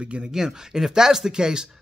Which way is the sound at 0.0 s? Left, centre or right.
Right.